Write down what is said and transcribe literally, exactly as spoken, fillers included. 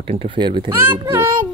Interfere with any root growth.